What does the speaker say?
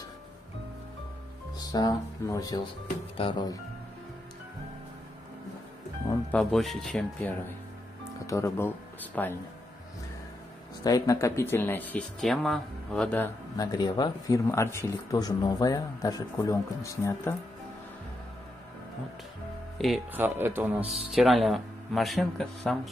Санузел второй. Он побольше, чем первый, который был в спальне. Стоит накопительная система водонагрева. Фирма Arçelik тоже новая, даже куленка не снята. Вот. И это у нас стиральная машинка.